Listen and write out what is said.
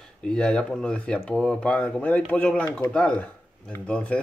Y ya pues nos decía, pues para comer hay pollo blanco tal. Entonces.